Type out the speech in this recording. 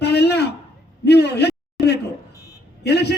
ತಾವೆಲ್ಲ ನೀವು ಬೇಕು ಎಲೆಕ್ಷನ್.